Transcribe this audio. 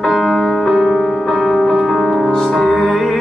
Stay.